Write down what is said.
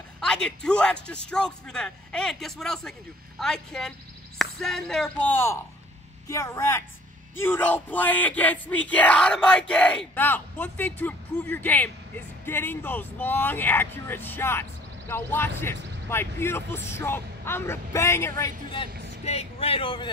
I get 2 extra strokes for that. And guess what else I can do? I can send their ball. Get wrecked. You don't play against me. Get out of my game. Now, one thing to improve your game is getting those long, accurate shots. Now watch this. My beautiful stroke. I'm gonna bang it right through that stake right over there.